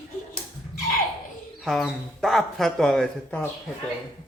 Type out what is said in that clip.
હા, આમ તાપ થતો આવે છે, તાપ થતો આવે.